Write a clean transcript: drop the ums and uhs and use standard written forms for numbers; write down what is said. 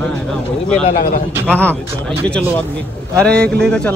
मेला लगता है। कहाँ? आगे चलो आगे। अरे एक लेकर चला।